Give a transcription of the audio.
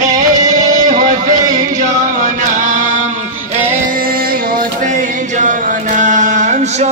ای حسین جانم، ای حسین جانم.